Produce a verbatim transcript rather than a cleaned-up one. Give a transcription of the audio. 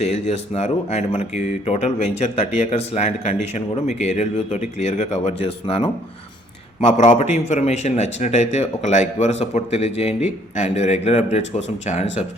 Sale చేస్తున్నారు. And మనకి total venture thirty acres land condition కూడా మీకు ఏరియల్ వ్యూ తోటి క్లియర్గా కవర్ చేస్తున్నాను. మా ప్రాపర్టీ ఇన్ఫర్మేషన్ నచ్చినట్టయితే ఒక లైక్ ద్వారా సపోర్ట్ తెలియజేయండి. And regular updates కోసం ఛానల్ సబ్స్క్రైబ్.